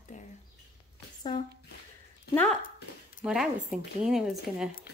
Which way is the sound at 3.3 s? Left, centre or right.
Centre.